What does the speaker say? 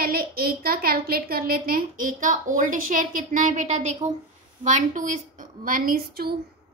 पहले ए का कैलकुलेट कर लेते हैं। ए का ओल्ड शेयर कितना है बेटा, देखो 1 2 is 1 is 2।